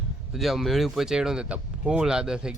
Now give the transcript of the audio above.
તો જ્યાં મેળી ઉપર ચડ્યો ને તો ફૂલ આદર થઈ.